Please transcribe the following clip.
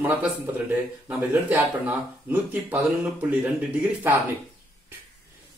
Plus 32. நம்ம இதுல எடுத்து ஆட் பண்ணா 111.2 டிகிரி ஃபாரன்ஹீட்.